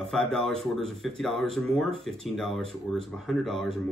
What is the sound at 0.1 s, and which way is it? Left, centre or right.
Speech, centre.